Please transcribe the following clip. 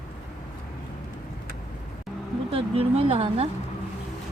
Bu da dürme lahana.